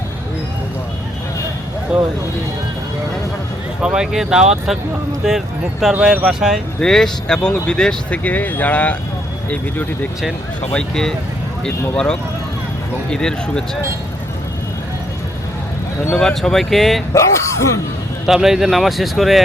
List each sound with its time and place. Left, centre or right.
1.9 s speech: centre
3.8 s speech: centre
5.9 s speech: centre
6.7 s speech: centre
8.2 s speech: left
10.7 s speech: centre
16.1 s speech: centre
17.2 s speech: left
18.3 s speech: centre